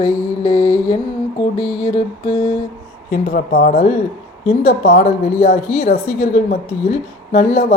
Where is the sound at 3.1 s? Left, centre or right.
Left.